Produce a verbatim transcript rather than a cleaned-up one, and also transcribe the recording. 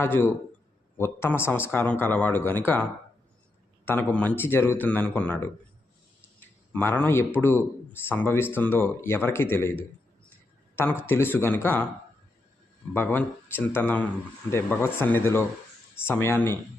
రాజు ఉత్తమ సంస్కారం కలవాడు గనుక తనకు మంచి జరుగుతుందనుకున్నాడు. మరణం ఎప్పుడు సంభవిస్తుందో ఎవరికీ తెలియదు. తనకు తెలుసు గనుక భగవత్ చింతనం అంటే భగవత్ సన్నిధిలో సమయాన్ని.